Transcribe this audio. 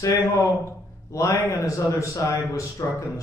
Cejo, lying on his other side, was struck in the